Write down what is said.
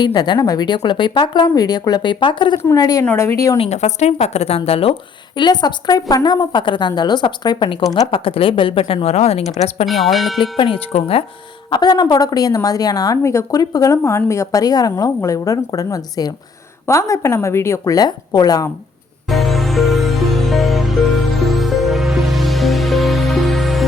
அப்படின்றத நம்ம வீடியோக்குள்ளே போய் பார்க்கலாம். வீடியோக்குள்ளே போய் பார்க்குறதுக்கு முன்னாடி என்னோட வீடியோ நீங்கள் ஃபஸ்ட் டைம் பார்க்குறதா இருந்தாலோ இல்லை சப்ஸ்கிரைப் பண்ணாமல் பார்க்குறதா இருந்தாலோ சப்ஸ்கிரைப் பண்ணிக்கோங்க. பக்கத்துலேயே பெல் பட்டன் வரும், அதை நீங்கள் ப்ரெஸ் பண்ணி ஆல்னு கிளிக் பண்ணி வச்சுக்கோங்க. அப்போ தான் நான் போடக்கூடிய இந்த மாதிரியான ஆன்மீக குறிப்புகளும் ஆன்மீக பரிகாரங்களும் உங்களை உடனுக்குடன் வந்து சேரும். வாங்க இப்போ நம்ம வீடியோக்குள்ளே போகலாம்.